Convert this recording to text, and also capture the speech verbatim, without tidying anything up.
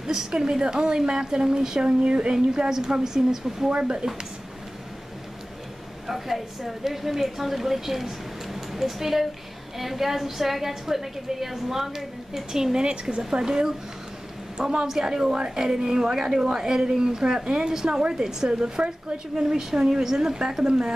This is going to be the only map that I'm going to be showing you, and you guys have probably seen this before, but it's... Okay, so there's going to be a tons of glitches. It's Speedoak, and guys, I'm sorry I got to quit making videos longer than fifteen minutes, because if I do, my mom's got to do a lot of editing, well, I got to do a lot of editing and crap, and it's not worth it. So the first glitch I'm going to be showing you is in the back of the map.